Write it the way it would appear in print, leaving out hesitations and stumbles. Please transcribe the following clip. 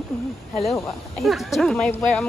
Hello, I have to check my where I'm.